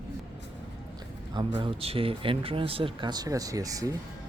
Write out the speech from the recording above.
আমরা হচ্ছে এন্ট্রান্সের কাছাকাছি আছি।